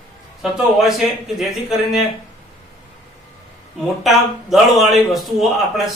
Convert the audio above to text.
થતો હોય છે કે જેથી કરીને મોટા દળવાળી વસ્તુઓ આપણે.